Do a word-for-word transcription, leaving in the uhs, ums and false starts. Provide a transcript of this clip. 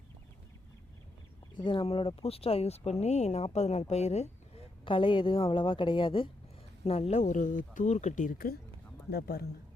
இது நம்மளோட பூஸ்டா யூஸ் பண்ணி நாற்பது நாள் பயிர். களை எதுவும் அவ்வளோவா கிடையாது. நல்ல ஒரு தூர் கட்டியிருக்கு. இந்த பாருங்கள்.